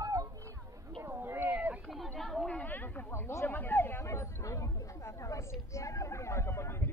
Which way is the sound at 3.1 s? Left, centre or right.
Left.